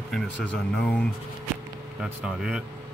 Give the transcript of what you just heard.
And it says unknown. That's not it.